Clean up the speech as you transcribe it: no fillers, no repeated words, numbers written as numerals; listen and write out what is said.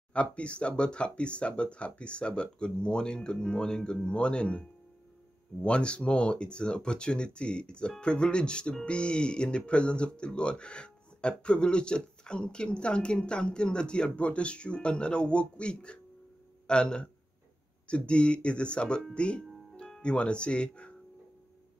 Happy Sabbath, happy Sabbath, happy Sabbath. Good morning, good morning, good morning. Once more, it's an opportunity, it's a privilege to be in the presence of the Lord. A privilege to thank Him, thank Him, thank Him that He had brought us through another work week. And today is the Sabbath day. We want to say,